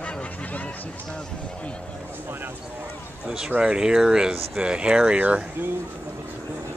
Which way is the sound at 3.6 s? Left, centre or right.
Centre.